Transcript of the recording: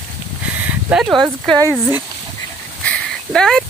That was crazy. That.